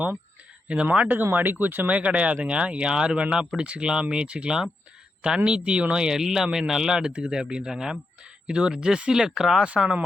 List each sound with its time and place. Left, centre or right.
0.7 s speech: right
1.0 s speech: right; by 10.0 s centre